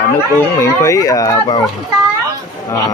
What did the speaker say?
Nước uống miễn phí vào.